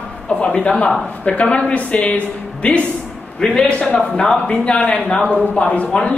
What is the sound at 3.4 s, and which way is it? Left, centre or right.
A woman's voice, centre.